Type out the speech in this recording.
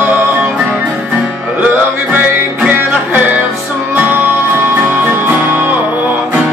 I love you, babe, can I have some more?